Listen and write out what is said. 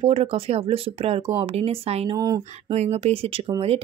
போடுற காஃபி அவ்வளோ சூப்பராக இருக்கும் அப்படின்னு சைனும் நோயங்க பேசிகிட்டு இருக்கும்போதே.